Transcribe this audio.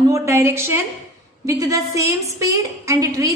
Direction with the same speed and it reaches.